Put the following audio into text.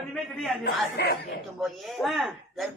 எதுவுமே கிடையாது. ஆஸ்பத்திரிக்கு இட்டு போய்.